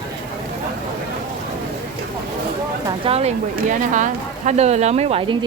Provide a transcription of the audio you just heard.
ศาลเจ้าเลงบวยเอียะนะคะ ถ้าเดินแล้วไม่ไหวจริงๆ